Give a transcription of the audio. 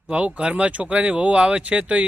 વહુ ઘરમાં છોકરાની વહુ આવે છે તો.